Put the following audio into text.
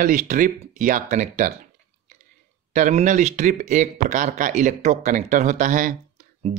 Strip या connector. Terminal strip एक प्रकार का इलेक्ट्रो कनेक्टर होता है।